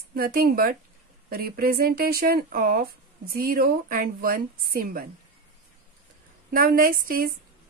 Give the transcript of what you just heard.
Nothing but representation of 0 and 1 symbol. Now next is